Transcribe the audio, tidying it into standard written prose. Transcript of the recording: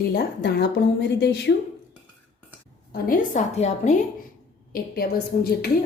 લીલા ધાણા પણ ઉમેરી દઈશું અને સાથે આપણે 1 ટેબલ સ્પૂન જેટલી.